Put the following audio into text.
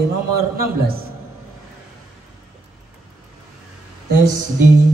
Nomor 16. Tes di.